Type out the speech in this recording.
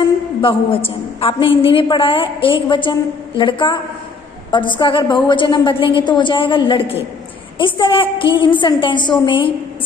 बहुवचन। आपने हिंदी में पढ़ा है एक वचन लड़का, और उसका अगर बहुवचन हम बदलेंगे तो हो जाएगा लड़के। इस तरह की इन सेंटेंसों में।